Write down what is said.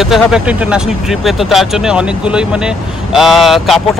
যেতে হবে একটা ইন্টারন্যাশনাল ট্রিপে, তো তার জন্য অনেকগুলোই মানে কাপড়।